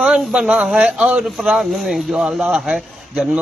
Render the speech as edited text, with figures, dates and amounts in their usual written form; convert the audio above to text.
बना है और प्राण में ज्वाला है। जन्म।